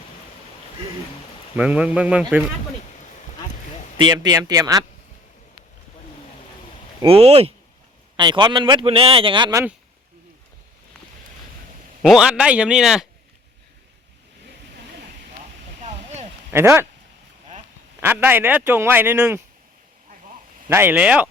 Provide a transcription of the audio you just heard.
เบิ่ง เบิ่ง เบิ่ง เบิ่ง ไป เตรียม เตรียม เตรียมอัด โอ้ย ให้คอนมันเบิดพุ้นแน่ จั่งอัดมัน โอ้ อัดได้ซำนี้นะ ไอ้เทิด อัดได้แล้ว จ่งไว้หน่อยหนึ่ง ได้แล้ว